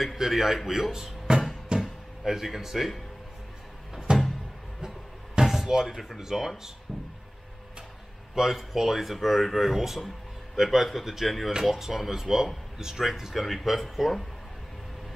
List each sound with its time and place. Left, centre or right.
0.0 s speech: centre
1.3 s music: right
1.8 s a sound: centre
2.4 s speech: centre
4.1 s music: right
5.4 s a sound: centre
6.1 s speech: centre
8.4 s speech: centre
13.3 s speech: centre